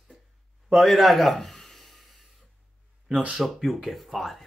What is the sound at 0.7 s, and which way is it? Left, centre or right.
Speech, centre.